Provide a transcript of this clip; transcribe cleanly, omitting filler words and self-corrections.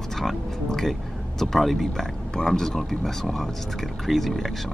Time, okay, to probably be back. But I'm just gonna be messing with her just to get a crazy reaction.